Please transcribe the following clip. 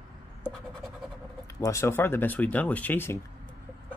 Well, so far the best we've done was chasing.